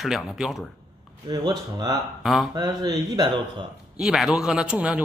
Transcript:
两的标准？对，我称了啊，好像是100多克。 100多克，那重量就。